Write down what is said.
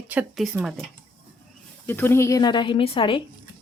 36मध्ये. इथूनही घेणार आहे मी साडे.